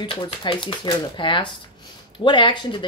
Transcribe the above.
Towards Pisces here in the past? What action did